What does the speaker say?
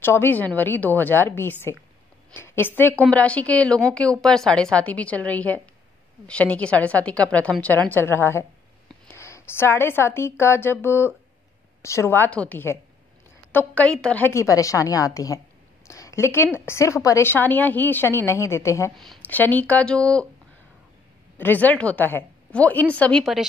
24 जनवरी 2020 से। इससे कुंभ राशि के लोगों के ऊपर साढ़े साती भी चल रही है। शनि की साढ़े साती का प्रथम चरण चल रहा है। साढ़े साती का जब शुरुआत होती है तो कई तरह की परेशानियां आती हैं, लेकिन सिर्फ परेशानियां ही शनि नहीं देते हैं। शनि का जो रिजल्ट होता है वो इन सभी परेशानियों।